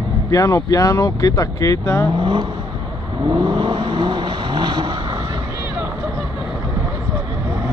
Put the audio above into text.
Piano piano, cheta cheta.